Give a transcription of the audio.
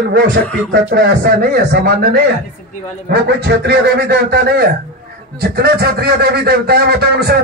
वो शक्ति तत्व ऐसा नहीं है, सामान्य नहीं है, वो कोई क्षेत्रीय देवी देवता नहीं है। जितने क्षेत्रीय देवी देवता है वो तो उनसे।